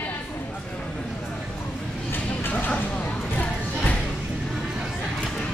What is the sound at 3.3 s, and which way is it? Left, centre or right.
Music, left.